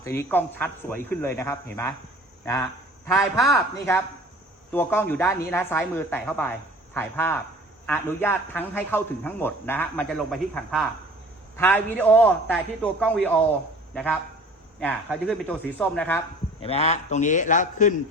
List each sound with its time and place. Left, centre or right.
0.0 s a man's voice: centre
16.6 s a man's voice: centre